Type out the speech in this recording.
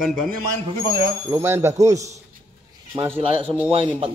Ban-bannya main bagus, Bang, ya. Lumayan bagus. Masih layak semua ini.